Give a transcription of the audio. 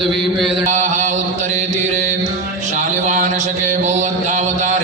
द्वीपे उत्तरे तीरे शालिवाहनशके बहुअद्धावतारे.